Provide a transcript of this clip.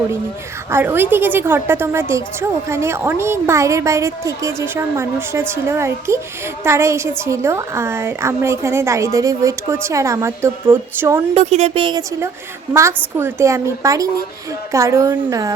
করিনি। আর ওই দিকে যে ঘরটা তোমরা দেখছো, ওখানে অনেক বাইরের বাইরের থেকে যেসব মানুষরা ছিল আর কি, তারা এসেছিল। আর আমরা এখানে দাঁড়িয়ে দাঁড়িয়ে ওয়েট করছি। আর আমার তো প্রচণ্ড খিদে পেয়ে গেছিলো, মাস্ক খুলতে আমি পারিনি, কারণ।